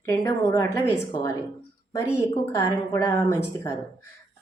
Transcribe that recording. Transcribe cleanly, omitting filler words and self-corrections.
2-3 అట్లా వేసుకోవాలి. మరి ఎక్కువ కారం కూడా మంచిది కాదు.